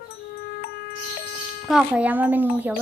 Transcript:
ก็ขอย้ำว่าเป็นงูเขียว